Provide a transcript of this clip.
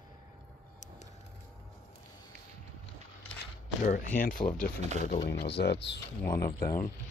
There are a handful of different Verdolinos. That's one of them.